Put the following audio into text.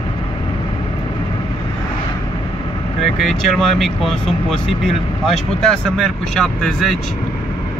Cred că e cel mai mic consum posibil. Aș putea să merg cu 70.